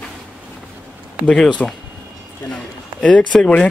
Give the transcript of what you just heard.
देखिए दोस्तों, एक से एक बढ़िया।